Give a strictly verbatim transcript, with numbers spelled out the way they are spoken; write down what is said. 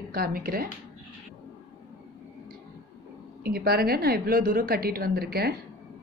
காமிக்கிறேன். இங்கே பாருங்கள், நான் இவ்வளோ தூரம் கட்டிட்டு வந்திருக்கேன்.